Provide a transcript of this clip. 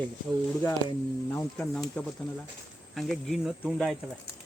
ಹುಡುಗ ನಾವ್ಕ ನಾವ್ಕ ಬರ್ತಾನಲ್ಲ, ಹಂಗೆ ಗಿಣ್ಣು ತುಂಡಾಯ್ತವೆ.